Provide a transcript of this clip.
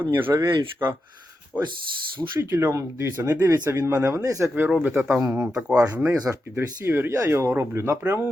Нержавеючка. Ось з глушителем, дивіться, не дивиться він в мене вниз, як ви робите там тако аж вниз, аж під ресівер. Я його роблю напряму.